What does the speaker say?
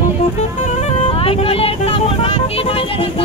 Ay, que hoy estamos aquí, mañana.